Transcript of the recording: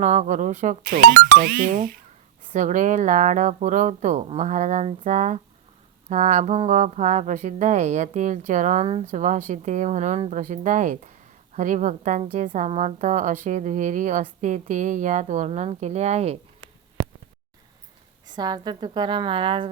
करू शकतो. त्याचे सगळे लाड पुरवतो. महाराजांचा हा अभंग फार प्रसिद्ध आहे. यातील चरण सुभाषिते म्हणून प्रसिद्ध आहेत. हरिभक्तांचे सामर्थ्य असे दुहेरी असते ते यात वर्णन केले आहे. सार्थ तुकाराम महाराज.